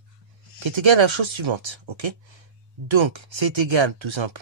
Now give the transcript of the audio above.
Qui est égal à la chose suivante, ok? Donc, c'est égal tout simplement.